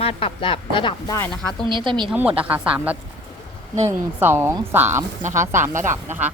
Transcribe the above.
ารถปรับระดับได้นะคะ ตรงนี้จะมีทั้งหมดอะค่ะสามระ หนึ่งสองสามนะคะสามระดับนะคะ